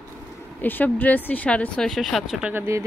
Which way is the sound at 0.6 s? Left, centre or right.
Left.